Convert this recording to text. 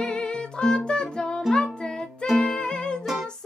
Trotte dans ma tête et danse.